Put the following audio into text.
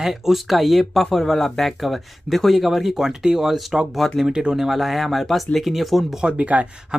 है उसका ये पफर वाला बैक कवर। देखो ये कवर की क्वांटिटी और स्टॉक बहुत लिमिटेड होने वाला है हमारे पास, लेकिन ये फोन बहुत बिका है।